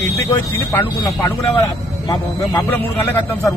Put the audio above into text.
ఇంటికి పోయి తిని పండుకున్నాం. పండుకునే మేము మబ్బుల 3 గంటలకు వస్తాం సార్.